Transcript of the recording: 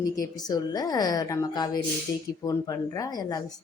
இன்றைக்கி எபிசோடில் நம்ம காவேரி விஜய்க்கு ஃபோன் பண்ணுறா. எல்லா விஷயத்தையும்.